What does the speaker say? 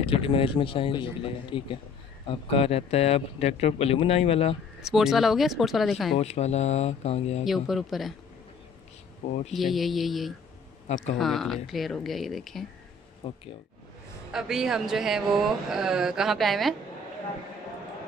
Management science के लिए ठीक है। आपका रहता है अब director of alumni वाला। स्पोर्ट्स वाला हो गया? स्पोर्ट्स वाला दिखाएं। स्पोर्ट्स वाला कहाँ गया? ये ऊपर ऊपर है। स्पोर्ट्स ये आपका हो गया, क्लियर हो गया, ये देखें। ओके। अभी हम जो है वो कहाँ पे आए हुए हैं?